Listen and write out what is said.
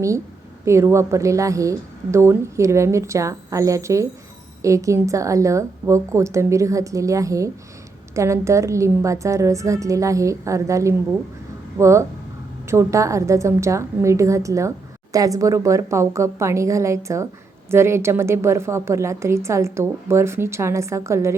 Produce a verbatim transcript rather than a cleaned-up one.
मी पेरू वापरलेला आहे. दोन हिरव्या मिरच्या, आल्याचे एक इंच आलं व कोथिंबीर घातलेली आहे. त्यानंतर लिंबाचा रस घातलेला आहे, अर्धा लिंबू व छोटा अर्धा चमचा मीठ घातलं. त्याचबरोबर पाव कप पाणी घालायचं. जर याच्यामध्ये बर्फ वापरला तरी चालतो, बर्फनी छान असा कलर.